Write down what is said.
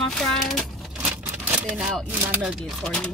My fries, then I'll eat my nuggets for you.